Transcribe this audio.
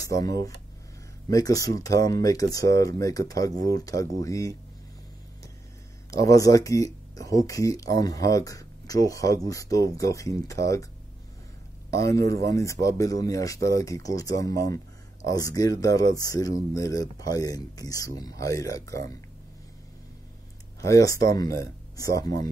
Հայաստանով, մեկը սուլթան, մեկը ցար, մեկը թագվոր, թագուհի, ավազակի հոգի անհագ, ճոխ հագուստով գլխին թագ, այն օրվանից Բաբելոնի աշտարակի կործանման ազգեր դառած սերունդները փայ են կիսում հայրական։ Հայաստանն է սահման։